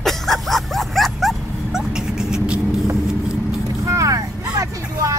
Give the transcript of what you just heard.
Car. Nobody tell you do all.